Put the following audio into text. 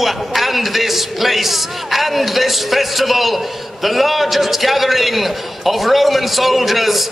And this place and this festival, the largest gathering of Roman soldiers.